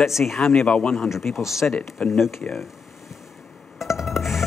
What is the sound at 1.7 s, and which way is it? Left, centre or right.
Speech, centre.